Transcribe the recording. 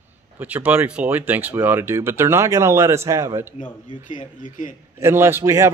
What your buddy Floyd thinks we ought to do, but they're not going to let us have it. No, you can't. You can't. Unless we have